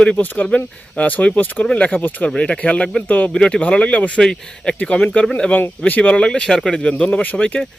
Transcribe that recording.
Post করবেন, ছবি post করবেন, লেখা পোস্ট করবেন, এটা খেয়াল রাখবেন। তো ভিডিওটি ভালো লাগলে অবশ্যই একটি কমেন্ট করবেন এবং বেশি ভালো লাগলে শেয়ার করে দিবেন। ধন্যবাদ সবাইকে।